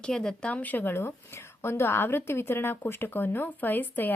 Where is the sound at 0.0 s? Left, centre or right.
Centre; by 0.9 s left.